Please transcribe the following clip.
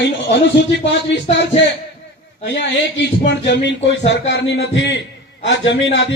અનુસૂચિ 5 વિસ્તાર છે. અહીંયા એક ઇંચ પણ જમીન કોઈ સરકારની નથી. આ જમીન આદિ.